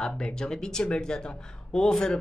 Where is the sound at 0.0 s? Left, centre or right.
Centre.